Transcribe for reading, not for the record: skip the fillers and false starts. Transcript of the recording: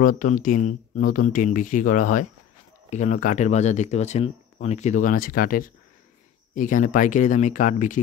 পুরাতন টিন নতুন টিন বিক্রি করা হয়। এখানে কাঠের বাজার দেখতে পাচ্ছেন, অনেকটি দোকান আছে কাঠের। এখানে পাইকারি দামে কাঠ বিক্রি।